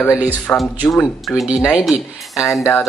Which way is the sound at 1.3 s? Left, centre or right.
Centre.